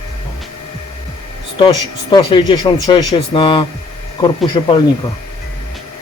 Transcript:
100, 166 jest na korpusie palnika.